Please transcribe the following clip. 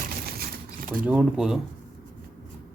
கொஞ்சோண்டு போதும்.